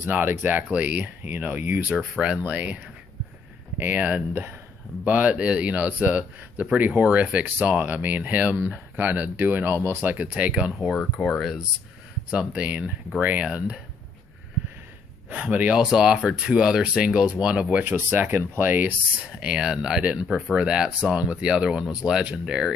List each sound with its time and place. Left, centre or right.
0.0 s speech: right
11.2 s speech: centre
12.3 s speech: centre
15.2 s speech: centre
15.8 s speech: centre; by 18.9 s right
19.2 s speech: centre
20.2 s speech: centre
20.5 s speech: centre